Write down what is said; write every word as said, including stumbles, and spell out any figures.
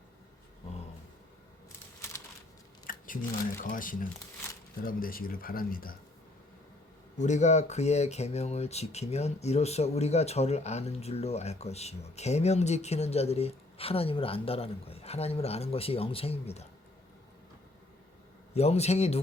어, 주님 안에 거하시는 여러분 되시기를 바랍니다. 우리가 그의 계명을 지키면 이로써 우리가 저를 아는 줄로 알 것이요. 계명 지키는 자들이 하나님을 안다라는 거예요. 하나님을 아는 것이 영생입니다. 영생이 누